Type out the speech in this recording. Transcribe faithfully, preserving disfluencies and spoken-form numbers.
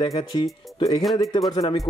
দেখাচ্ছি। তো এখানে দেখতে পাচ্ছেন আমি।